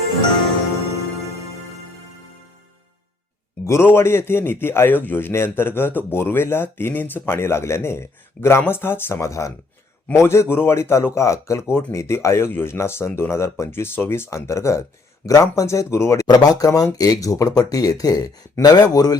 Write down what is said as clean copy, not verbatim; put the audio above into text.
गुरुवाडी येथे नीती आयोग योजनेअंतर्गत बोरवेलला 3 इंच पाणी लागल्याने ग्रामस्थात समाधान. मौजे गुरुवाडी, तालुका अक्कलकोट. नीती आयोग योजना सन 2025-26 अंतर्गत ग्रामपंचायत गुरुवाडी, प्रभाग क्रमांक 1, झोपडपट्टी येथे नव्या बोरवेल.